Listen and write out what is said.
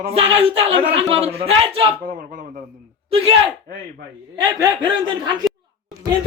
জায়গায় উতালাম। এই চুপ। কথা বল, কথা বল, দাঁড়ান, দাঁড়ান। তুই কে? এই ভাই। এই ফেরন দেন খান।